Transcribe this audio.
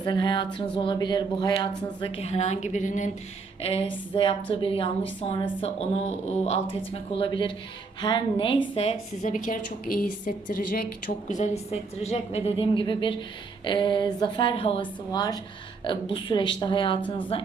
Özel hayatınız olabilir. Bu hayatınızdaki herhangi birinin size yaptığı bir yanlış sonrası onu alt etmek olabilir. Her neyse size bir kere çok iyi hissettirecek, çok güzel hissettirecek ve dediğim gibi bir zafer havası var bu süreçte hayatınızda.